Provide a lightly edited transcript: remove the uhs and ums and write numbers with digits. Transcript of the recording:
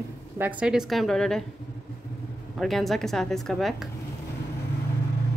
Back side इसका embroidered है और गेंजा के साथ है इसका बैक।